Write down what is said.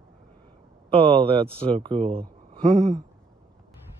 Oh, that's so cool.